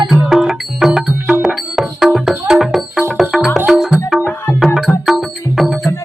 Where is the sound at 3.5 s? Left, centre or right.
Right.